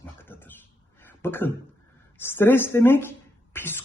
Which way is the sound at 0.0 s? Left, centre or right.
Centre.